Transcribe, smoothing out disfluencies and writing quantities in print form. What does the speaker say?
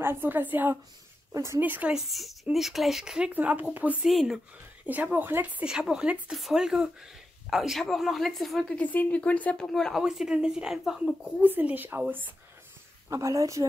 Also, dass er uns nicht gleich kriegt. Und apropos sehen. Ich habe auch noch letzte Folge gesehen, wie Gönn 2.0 aussieht, und das sieht einfach nur gruselig aus. Aber Leute, wir